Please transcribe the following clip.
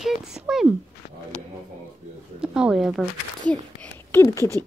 Can't swim. Oh yeah, my phone's still tripping. However, get in the kitchen.